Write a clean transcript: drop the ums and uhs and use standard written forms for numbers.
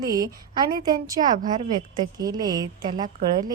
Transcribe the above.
आणि त्यांचे आभार व्यक्त केले. त्याला कळले.